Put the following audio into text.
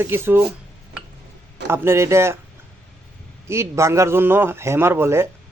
কিছু আপনার এটা ইট ভাঙার জন্য হ্যামার বলে।